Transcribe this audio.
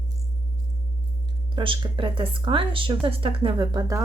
Трошки притискаю, щоб ось так не випадало.